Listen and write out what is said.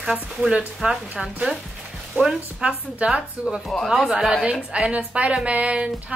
Krass coole Patentante. Und passend dazu, aber für zu Hause allerdings, eine Spider-Man.